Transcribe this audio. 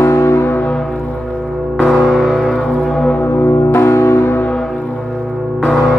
(no speech)